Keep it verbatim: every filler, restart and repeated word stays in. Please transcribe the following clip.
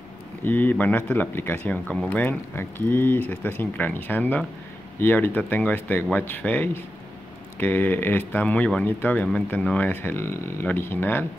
Y bueno, esta es la aplicación. Como ven, aquí se está sincronizando y ahorita tengo este watch face que está muy bonito. Obviamente no es el original.